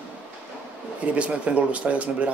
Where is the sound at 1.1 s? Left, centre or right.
Right.